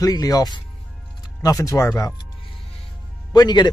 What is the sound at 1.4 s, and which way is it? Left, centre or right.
Speech, left.